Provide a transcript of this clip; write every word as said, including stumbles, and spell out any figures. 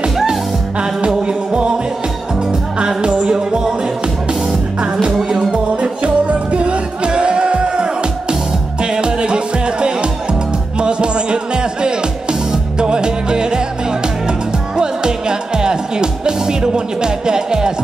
I know you want it. I know you want it. I know you want it. You're a good girl. Can't let it get crispy. Must wanna get nasty. Go ahead, get at me. One thing I ask you, let me be the one you back that ass.